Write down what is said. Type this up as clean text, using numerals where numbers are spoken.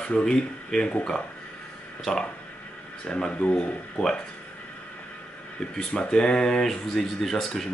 Fleury et un coca. Ça va, c'est un McDo correct. Et puis ce matin, je vous ai dit déjà ce que j'ai